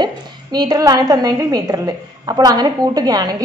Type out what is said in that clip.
മീറ്ററിലാണ് തന്നെങ്കിൽ മീറ്ററിൽ. അപ്പോൾ അങ്ങനെ കൂട്ടുകയാണെങ്കിൽ.